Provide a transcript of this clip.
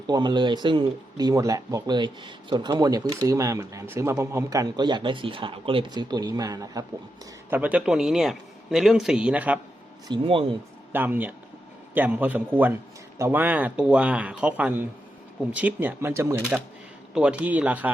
ตัวมันเลย ซึ่งดีหมดแหละบอกเลย ส่วนข้างบนเนี่ยเพิ่งซื้อมาเหมือนกันซื้อมาพร้อมๆกันก็อยากได้สีขาวก็เลยไปซื้อตัวนี้มานะครับผมแต่ว่าเจ้าตัวนี้เนี่ยในเรื่องสีนะครับ สีม่วงดำเนี่ย แจ่มพอสมควร แต่ว่าตัวข้อความปุ่ม shift เนี่ยมันจะเหมือนกับตัวที่ราคา